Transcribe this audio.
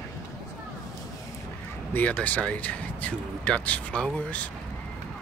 The other side to Dutch flowers.